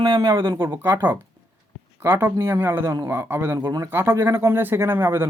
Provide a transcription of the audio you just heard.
আমি আবেদন করবো। কাট অফ নিয়ে আমি আলাদা আবেদন করবো, মানে কাট অফ যেখানে কম যায় সেখানে আমি আবেদন।